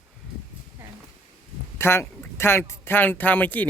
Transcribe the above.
ทางเมื่อกี้